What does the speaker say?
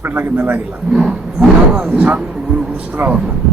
ಹಾಸ್ಪಿಟ್ಲಾಗೆ ಮೇಲಾಗಿಲ್ಲ. ಹಂಗಾಗಿ ಸ್ವಾಮಿಗಳು ಉಳಿಸಿದ್ರು ಅವ್ರನ್ನ.